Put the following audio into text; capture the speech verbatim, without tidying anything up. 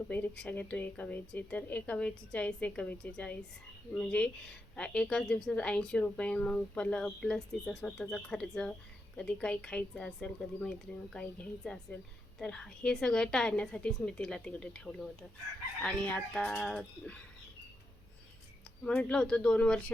रुपये रिक्षा घेतो एका वेळची, तर एका वेळची चाळीस, एका वेळची चाळीस, म्हणजे एकाच दिवसात ऐंशी रुपये. मग पल प्लस तिचा स्वतःचा खर्च, कधी काही खायचं असेल, कधी मैत्रिणी काही घ्यायचं असेल, तर हे सगळं टाळण्यासाठीच मी तिला तिकडे ठेवलं होतं. आणि आता म्हटलं होतं दोन वर्ष.